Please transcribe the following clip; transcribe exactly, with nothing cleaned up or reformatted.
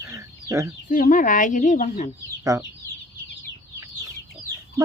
ซื้อมาหลายอยู่นี่บางหัน ครับ